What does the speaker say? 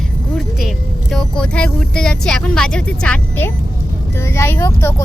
ঘুরতে। তো কোথায় ঘুরতে যাচ্ছি, এখন বাজে হচ্ছে 4টে। তো যাই হোক, তো।